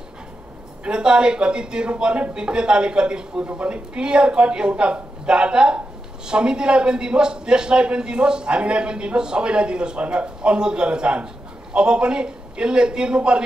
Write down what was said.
क्रेताले कति तिर्नुपर्ने, विक्रेताले कति तिर्नुपर्ने, क्लियर कट एउटा डाटा समितिलाई पनि दिनुहोस्, देशलाई पनि दिनुहोस्, हामीलाई पनि दिनुहोस्, सबैलाई दिनुहोस् भनेर अनुरोध गर्न चाहन्छु। अब पनि यसले तिर्नुपर्ने।